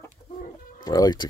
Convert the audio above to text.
I like to